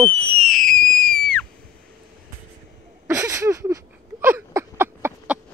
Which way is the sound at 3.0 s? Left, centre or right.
Centre.